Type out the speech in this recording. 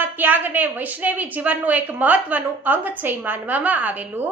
ત્યાગને વૈષ્ણવી જીવનનું એક મહત્વનું અંગ છે એ માનવામાં આવેલું.